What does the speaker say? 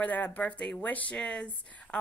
The birthday wishes.